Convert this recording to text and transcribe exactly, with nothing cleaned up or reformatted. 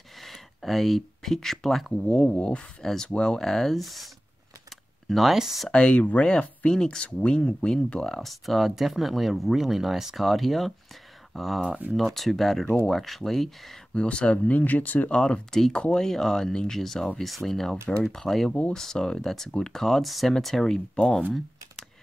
A Pitch Black Warwolf, as well as, nice, a rare Phoenix Wing Wind Blast. Uh, definitely a really nice card here. Uh, not too bad at all, actually. We also have Ninjutsu Art of Decoy. Uh, ninjas are obviously now very playable, so that's a good card. Cemetery Bomb.